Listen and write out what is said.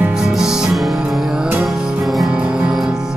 To see your father.